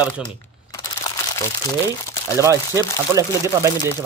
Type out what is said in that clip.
رسومي. Okay، ال rice chip حنطلع كل القطع بعدين نبدا نشوف.